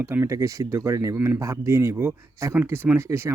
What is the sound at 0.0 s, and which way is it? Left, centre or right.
Speech, right.